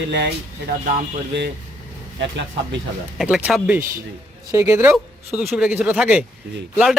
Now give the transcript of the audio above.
নেয়, এটার দাম পড়বে 1,26,000। 1,26,000। জি। সেই ক্ষেত্রেও সুযোগ সুবিধা কিছুটা থাকে। জি। লালটা।